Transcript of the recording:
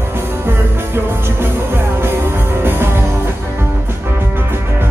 Bert, don't you come around here no more.